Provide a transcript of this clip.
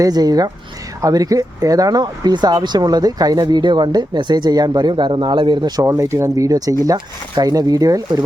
ചെയ്യുക. അവർക്ക് ഏതാണോ പീസ് ആവശ്യമുള്ളത് കഴിഞ്ഞ വീഡിയോ കണ്ട് മെസ്സേജ് ചെയ്യാൻ പറയും. കാരണം നാളെ വരുന്ന ഷോൾ നൈറ്റ് ഞാൻ വീഡിയോ ചെയ്യില്ല. കഴിഞ്ഞ വീഡിയോയിൽ.